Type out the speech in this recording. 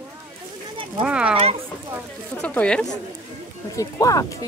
Wow. To co to jest? Takie kłaki.